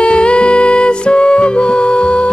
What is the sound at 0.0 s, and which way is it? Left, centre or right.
Music, left.